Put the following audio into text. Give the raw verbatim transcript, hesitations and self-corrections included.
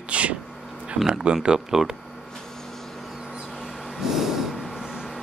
I'm not going to upload.